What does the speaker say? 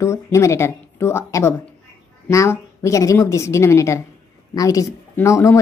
To numerator, to above. Now we can remove this denominator. Now it is no more.